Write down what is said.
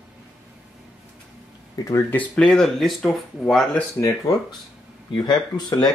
It will display the list of wireless networks. You have to select